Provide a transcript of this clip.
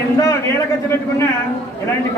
ఎంతో వేల ఖర్చు పెట్టుకున్నా ఇలాంటి.